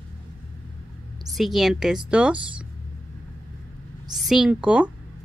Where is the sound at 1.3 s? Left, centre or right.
Centre.